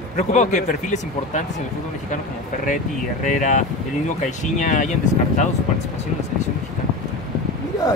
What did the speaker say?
Preocupa que perfiles importantes en el fútbol mexicano como Ferretti, Herrera, el mismo Caixinha hayan descartado su participación en la selección mexicana. Mira,